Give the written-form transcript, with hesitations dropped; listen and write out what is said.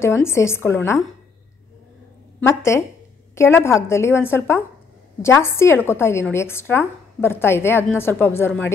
ಒಂದು ಸೇರಿಸ್ಕೊಳ್ಳೋಣ. ಮತ್ತು ಕೆಳಭಾಗದಲ್ಲಿ ಒಂದು ಸ್ವಲ್ಪ ಜಾಸ್ತಿ ಎಳ್ಕೊತಾ ಇದ್ದೀನಿ ನೋಡಿ, ಎಕ್ಸ್ಟ್ರಾ ಬರ್ತಾ ಇದೆ, ಅದನ್ನ ಸ್ವಲ್ಪ ಅಬ್ಸರ್ವ್ ಮಾಡಿ.